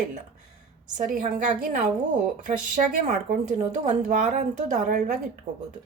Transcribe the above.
ಇಲ್ಲ. ಸರಿ, ಹಾಗಾಗಿ ನಾವು ಫ್ರೆಶ್ಶಾಗೆ ಮಾಡ್ಕೊಂಡು ತಿನ್ನೋದು. ಒಂದು ವಾರ ಅಂತೂ ಧಾರಾಳವಾಗಿ ಇಟ್ಕೋಬೋದು.